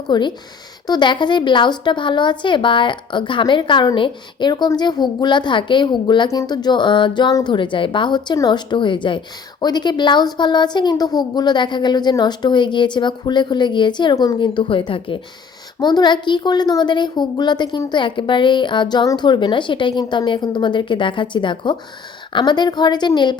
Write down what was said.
করি, তো দেখা যায় ব্লাউজটা ভালো আছে বা ঘামের কারণে এরকম যে হুকগুলা থাকে, এই হুকগুলা কিন্তু জং ধরে যায় বা হচ্ছে নষ্ট হয়ে যায়। ওইদিকে ব্লাউজ ভালো আছে কিন্তু হুকগুলো দেখা গেল যে নষ্ট হয়ে গিয়েছে বা খুলে খুলে গিয়েছে, এরকম কিন্তু হয়ে থাকে। বন্ধুরা, কি করলে তোমাদের এই হুকগুলোতে কিন্তু একেবারেই জং ধরবে না, সেটাই কিন্তু আমি এখন তোমাদেরকে দেখাচ্ছি। দেখো, আমাদের ঘরে যে নেল